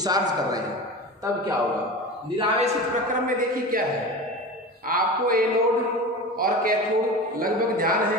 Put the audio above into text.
Discharge कर रहे हैं, तब क्या होगा। निरावेशित प्रक्रम में देखिए क्या है, आपको एनोड और कैथोड लगभग ध्यान है।